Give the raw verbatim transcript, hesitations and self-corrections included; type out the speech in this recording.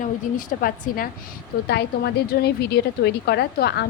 ওই জিনিসটা পাচ্ছি না। তো তাই তোমাদের জন্য এই ভিডিওটা তৈরি করা। তো আমি।